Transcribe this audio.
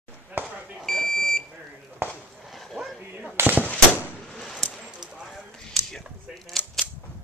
That's where I picked you up from and buried it. What? 2 years ago. State National.